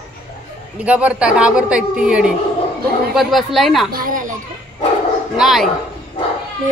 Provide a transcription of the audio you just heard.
घाबरतायत ती येडे. तो भुंकत बसलाय ना. बाहेर आलाय तो. नाही.